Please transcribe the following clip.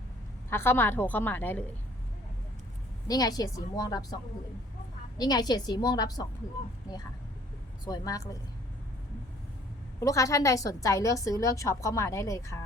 ถ้าเข้ามาโทรเข้ามาได้เลย นี่ไงเฉดสีม่วงรับสองผืน นี่ไงเฉดสีม่วงรับสองผืนนี่ค่ะ สวยมากเลย คุณลูกค้าท่านใดสนใจเลือกซื้อเลือกช็อปเข้ามาได้เลยค่ะ